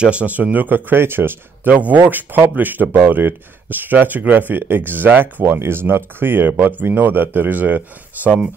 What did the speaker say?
Jasan-Sundukyan craters. There are works published about it. The stratigraphy exact one is not clear, but we know that there is some